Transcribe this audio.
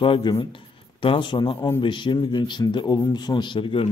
gömün. Daha sonra 15-20 gün içinde olumlu sonuçları görmeye